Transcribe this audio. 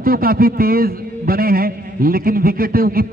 तो काफी तेज बने हैं, लेकिन विकेटों की।